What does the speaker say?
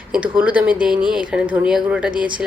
কিন্তু হলুদ আমি দিইনি, এখানে ধনিয়া গুঁড়োটা দিয়েছিলাম।